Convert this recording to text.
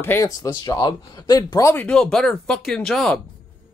pants this job, they'd probably do a better fucking job.